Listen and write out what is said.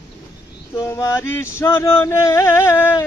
তোমারই স্মরণে।